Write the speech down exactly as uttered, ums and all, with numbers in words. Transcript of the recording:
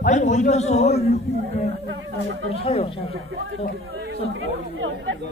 아니, 어디 갔어? 서요, 서, 서, 서.